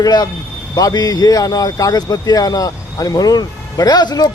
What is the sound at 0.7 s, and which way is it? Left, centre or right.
Speech, left.